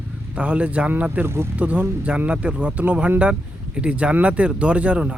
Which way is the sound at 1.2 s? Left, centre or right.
Right.